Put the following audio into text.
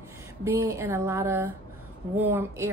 Being in a lot of warm air.